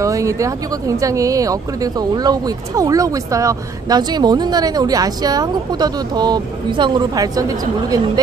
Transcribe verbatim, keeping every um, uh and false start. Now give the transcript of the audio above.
여행이든 학교가 굉장히 업그레이드돼서 올라오고 차 올라오고 있어요. 나중에 먼 훗날에는 우리 아시아 한국보다도 더 이상으로 발전될지 모르겠는데.